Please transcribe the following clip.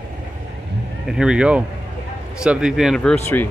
And here we go. 70th anniversary.